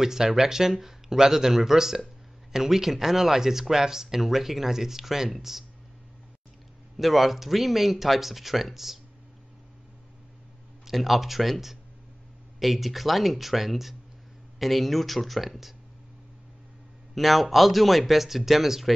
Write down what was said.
Its direction rather than reverse it, and we can analyze its graphs and recognize its trends. There are three main types of trends: an uptrend, a declining trend, and a neutral trend. Now, I'll do my best to demonstrate.